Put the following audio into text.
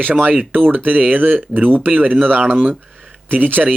ശേഷമായി ഇട്ടുകൊടുത്തത് ഏത് ഗ്രൂപ്പിൽ വരുന്നതാണെന്ന് തിരിച്ചറിയുക.